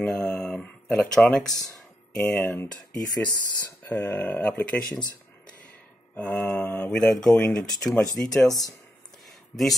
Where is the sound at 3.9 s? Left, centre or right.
Centre.